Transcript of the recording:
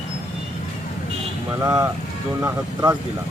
मला जो नाहक त्रास दिला.